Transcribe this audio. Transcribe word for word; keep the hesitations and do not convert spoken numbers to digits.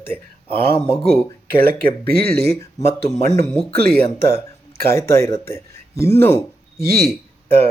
ಆ ಮಗು ಕೆಳಕ್ಕೆ ಬೀಳಲಿ ಮತ್ತು ಮಣ್ಣು ಮುಕ್ಕಲಿ ಅಂತ ಕಾಯ್ತಾ ಇರುತ್ತೆ. ಇನ್ನು ಈ.